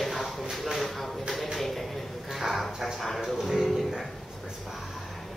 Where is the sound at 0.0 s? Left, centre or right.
Centre.